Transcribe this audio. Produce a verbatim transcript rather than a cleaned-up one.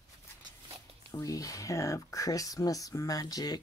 We have Christmas Magic.